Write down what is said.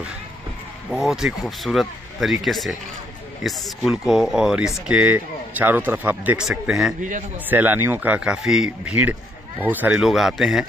बहुत ही खूबसूरत तरीके से इस स्कूल को और इसके चारों तरफ आप देख सकते हैं सैलानियों का काफ़ी भीड़, बहुत सारे लोग आते हैं।